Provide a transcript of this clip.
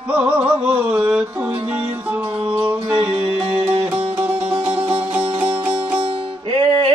Tuj.